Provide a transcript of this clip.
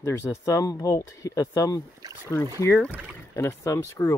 There's a thumb bolt, a thumb screw here, and a thumb screw